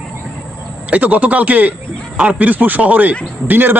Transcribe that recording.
এই তো গতকালকে আর পিরোজপুর শহরে দিনের।